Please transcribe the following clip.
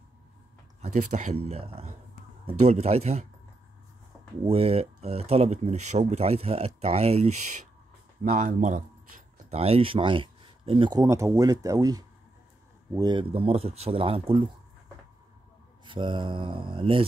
هتفتح الدول بتاعتها، وطلبت من الشعوب بتاعتها التعايش مع المرض، التعايش معاه، لأن كورونا طولت قوي ودمرت اقتصاد العالم كله، فلازم.